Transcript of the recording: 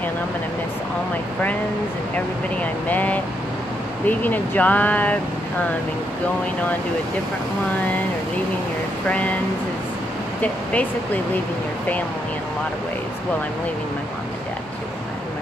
And I'm going to miss all my friends and everybody I met. Leaving a job and going on to a different one, or leaving your friends is basically leaving your family in a lot of ways. Well, I'm leaving my mom and dad too, and my